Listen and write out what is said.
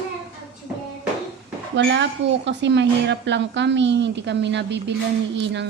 Wala po kasi mahirap lang kami. Hindi kami nabibilan ni Inang.